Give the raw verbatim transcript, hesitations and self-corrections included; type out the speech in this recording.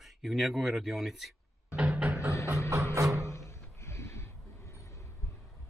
i u njegovoj radionici.